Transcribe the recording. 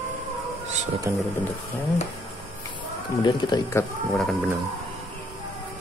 Sesuaikan dulu bentuknya. Kemudian kita ikat menggunakan benang.